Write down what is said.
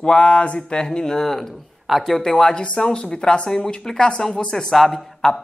Quase terminando. Aqui eu tenho adição, subtração e multiplicação. Você sabe a